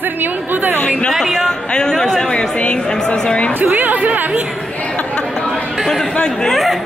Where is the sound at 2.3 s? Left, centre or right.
Left.